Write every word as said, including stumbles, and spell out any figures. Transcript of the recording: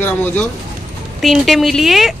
গ্রাম ওজন। তিনটে মিলিয়ে।